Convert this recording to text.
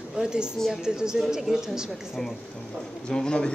Orada sizin yaptırdığınızı görünce gelip tanışmak istedim. Tamam. O zaman buna bir